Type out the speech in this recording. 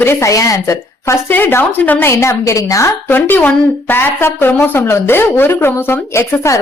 சரியான answer. First down சிண்ட்ரோம்னா என்ன அப்படின்னு கேட்டீங்கன்னா 21 பேர்ஸ் ஆஃப் குரோமோசோம்ல வந்து ஒரு குரோமோசோம் எக்ஸஸா.